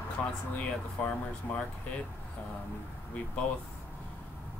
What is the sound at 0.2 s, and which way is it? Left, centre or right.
Speech, centre.